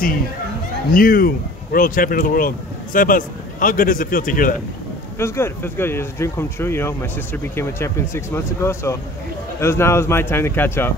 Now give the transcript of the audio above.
The new world champion of the world. Sebas, how good does it feel to hear that? Feels good. Feels good. It's a dream come true. You know, my sister became a champion 6 months ago, so now is my time to catch up.